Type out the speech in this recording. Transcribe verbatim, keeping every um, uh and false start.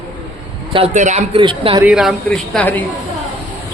चालतंय. रामकृष्ण हरी, रामकृष्ण हरी.